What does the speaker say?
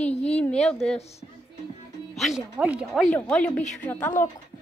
Meu Deus. Olha, olha, olha, olha, o bicho já tá louco.